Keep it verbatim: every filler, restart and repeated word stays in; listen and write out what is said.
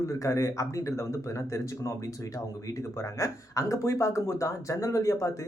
இருக்காரு அப்படின்றத வந்து பார்த்தீங்கன்னா தெரிஞ்சுக்கணும் அப்படின்னு சொல்லிட்டு அவங்க வீட்டுக்கு போறாங்க. அங்க போய் பார்க்கும்போது தான் ஜன்னல் வழியா பார்த்து.